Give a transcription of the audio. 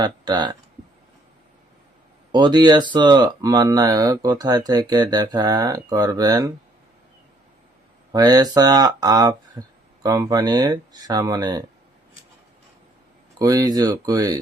7টা। অদিয়েসো মান্নায় কোথায় থেকে দেখা করবেন? হয়েসা আপ কোম্পানির সামনে। Quiz quiz.